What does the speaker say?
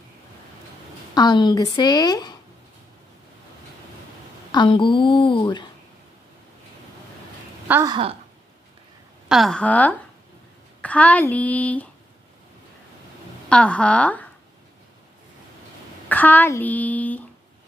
अंग से अंगूर। अह, अह खाली, अह खाली।